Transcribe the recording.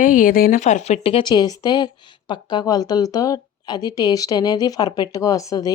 ఏదైనా పర్ఫెక్ట్గా చేస్తే పక్కా కొలతలతో అది టేస్ట్ అనేది పర్ఫెక్ట్గా వస్తుంది.